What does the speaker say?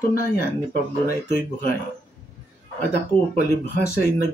Pinatunayan ni Pablo na ito'y buhay. At ako palibhasa'y.